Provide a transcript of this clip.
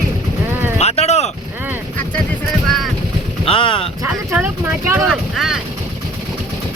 ಮಾತಾಡು. ಹಾ. ಚಲೋ ಚಲೋಕ್ ಮಾತಾಡು.